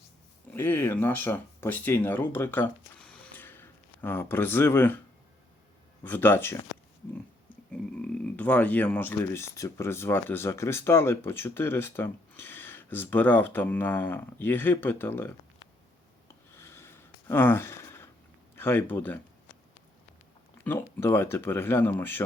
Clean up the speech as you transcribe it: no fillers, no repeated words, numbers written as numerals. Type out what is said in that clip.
І наша постійна рубрика "Призиви вдачі". Два є можливість призвати за кристали по 400. Збирав там на Єгипет, але хай буде. Ну, давайте переглянемо, що.